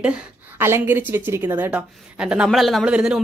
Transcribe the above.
അലങ്കരിച്ച് വെച്ചിരിക്കുന്നത് കേട്ടോ. നമ്മളല്ല, നമ്മൾ വരുന്നതിന്.